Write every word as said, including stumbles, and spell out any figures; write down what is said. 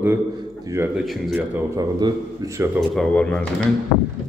Digəri də ikinci yataq otağıdır. Üç yataq otağı var mənzilin.